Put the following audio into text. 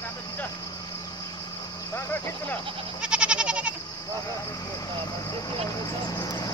बाख्रा खिच्न।